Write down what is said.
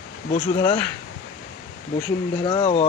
Basudhara, Bashundhara.